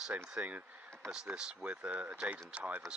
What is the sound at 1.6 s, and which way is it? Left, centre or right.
Speech, right.